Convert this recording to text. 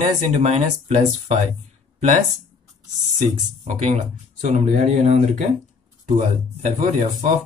Minus into minus plus 5 plus 6. ஓகேங்களா? So நம்மளுடைய value என்ன வந்திருக்கு? 12. Therefore f of